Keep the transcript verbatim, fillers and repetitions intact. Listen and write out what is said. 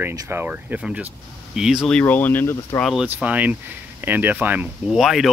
Range power. If I'm just easily rolling into the throttle, it's fine. And if I'm wide